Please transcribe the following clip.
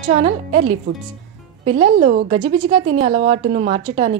Channel early foods. పిల్లల్లో గజిబిజిగా తినే అలవాటును మార్చటానికి.